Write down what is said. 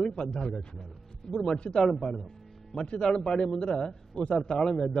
14 అక్షరాలు. ఇప్పుడు మత్స్యతాళం పాడదాం. మత్స్యతాళం పాడే ముందర ఓసారి తాళం వేద్దాం.